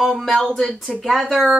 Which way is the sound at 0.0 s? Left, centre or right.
Centre.